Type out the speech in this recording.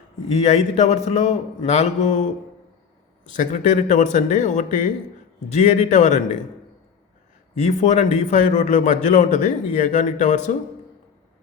ఈ 5 టవర్స్లో 4 secretary towers అండి, ఒకటి జిఏడి టవర్ అండి. E4 and E5 రోడ్ల మధ్యలో ఉంటుంది ఈ ఐకానిక్ టవర్స్.